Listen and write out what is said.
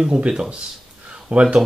Une compétence. On va le tenter.